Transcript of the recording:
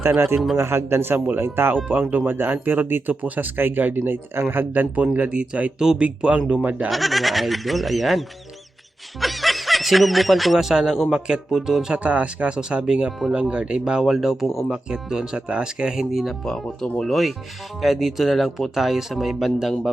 Natin mga hagdan sa mall ay tao po ang dumadaan, pero dito po sa Sky Garden ay ang hagdan po nila dito ay tubig po ang dumadaan, mga idol. Ayan. Sinubukan ko nga sanang umakyat po doon sa taas, kaso sabi nga po ng guard ay bawal daw pong umakyat doon sa taas, kaya hindi na po ako tumuloy. Kaya dito na lang po tayo sa may bandang baba.